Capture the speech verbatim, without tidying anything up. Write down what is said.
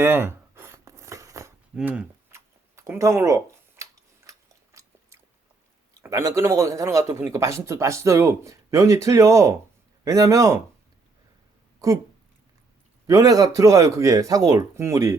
음, 곰탕으로 라면 끓여 먹어도 괜찮은 것 같아 보니까 맛있, 맛있어요. 면이 틀려. 왜냐면 그 면에가 들어가요. 그게 사골 국물이.